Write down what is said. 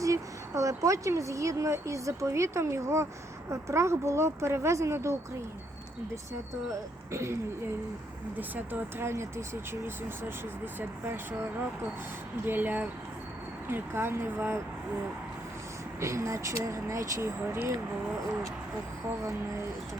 Але потім, згідно із заповітом, його прах було перевезено до України. 10 травня 1861 року біля Канева на Чернечій горі було поховано.